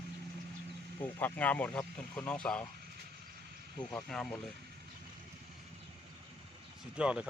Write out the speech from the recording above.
ปลูกผักงามหมดครับต้นคนน้องสาว ปลูกผักงามหมดเลย สุดยอดเลยครับ